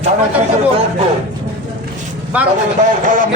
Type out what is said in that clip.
12 তারিখ।